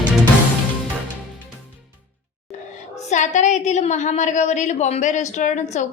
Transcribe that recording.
सातारा येथील महामार्गावरील बॉम्बे रेस्टॉरंट चौक.